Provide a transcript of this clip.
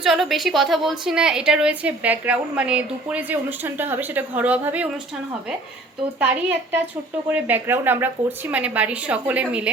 চলো বেশি কথা বলছি না, এটা রয়েছে ব্যাকগ্রাউন্ড, মানে দুপুরে যে অনুষ্ঠানটা হবে সেটা ঘরোয়াভাবেই অনুষ্ঠান হবে, তো তারই একটা ছোট্ট করে ব্যাকগ্রাউন্ড আমরা করছি, মানে বাড়ির সকলে মিলে।